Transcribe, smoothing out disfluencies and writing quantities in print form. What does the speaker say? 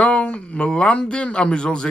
מלמדים אז מען זאל זיי.